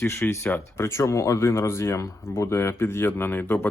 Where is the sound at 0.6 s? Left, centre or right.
Left.